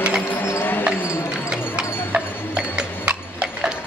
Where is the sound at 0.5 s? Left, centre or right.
Left.